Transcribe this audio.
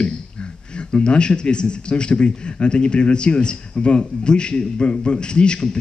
Но наша ответственность в том, чтобы это не превратилось в слишком.